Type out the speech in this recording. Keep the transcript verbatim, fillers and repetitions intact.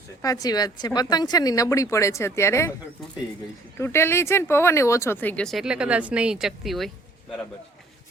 સાચી વાત છે, પતંગ છે ને ઈ નબળી પડે છે અત્યારે. તૂટી ગઈ છે. તૂટેલી છે ને પવન એ ઓછો થઈ ગયો છે, એટલે કદાચ નહીં ચકતી હોય. બરાબર છે.